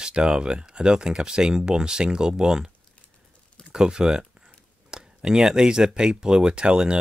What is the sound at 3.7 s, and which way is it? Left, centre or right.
Speech, centre.